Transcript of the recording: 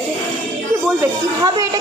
কি বলবে, কিভাবে এটা?